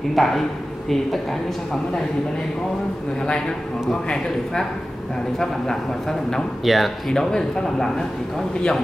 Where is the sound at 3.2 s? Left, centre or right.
Centre.